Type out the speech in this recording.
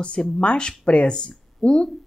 Você mais preze um